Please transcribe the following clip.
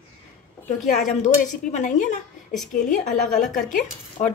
क्योंकि आज हम दो रेसिपी बनाएंगे ना, इसके लिए अलग अलग करके। और।